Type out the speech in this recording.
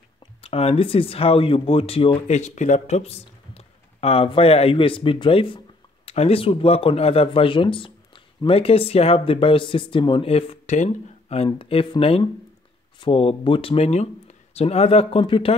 And this is how you boot your HP laptops via a USB drive. And this would work on other versions. In my case here, I have the BIOS system on F10 and F9 for boot menu. So on other computers,